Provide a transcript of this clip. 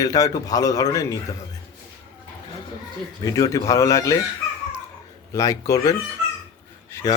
তেলটাও একটু ভালো ধরনের নিতে হবে। ভিডিওটি ভালো লাগলে লাইক করবেন, শেয়ার।